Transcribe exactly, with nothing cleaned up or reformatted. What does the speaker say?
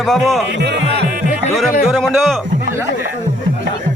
బాబు, దూరం దూరం ఉండు.